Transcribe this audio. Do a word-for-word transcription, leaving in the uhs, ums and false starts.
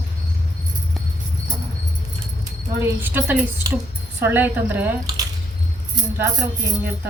ನೋಡಿ, ಇಷ್ಟೊತ್ತಲ್ಲಿ ಇಷ್ಟು ಸೊಳ್ಳೆ ಆಯ್ತಂದರೆ ರಾತ್ರಿ ಹೊತ್ತು ಹೆಂಗಿರ್ತಾರೆ.